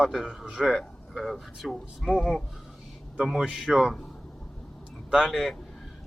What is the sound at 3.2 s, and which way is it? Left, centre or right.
Speech, centre.